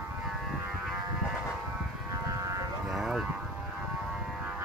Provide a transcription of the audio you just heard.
ยาว